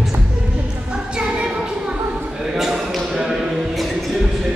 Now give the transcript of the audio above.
Od czarnego kimono. Elegancko, nie uczymy się.